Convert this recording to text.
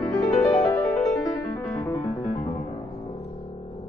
(no speech)